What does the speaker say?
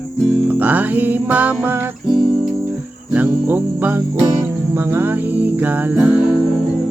Makahimamat lang og bag-ong mga higala.